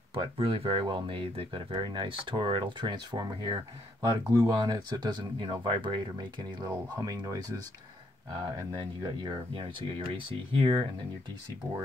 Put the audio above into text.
But really very well made. They've got a very nice toroidal transformer here. A lot of glue on it so it doesn't, you know, vibrate or make any little humming noises. And then you got your, you know, so you got your AC here and then your DC board.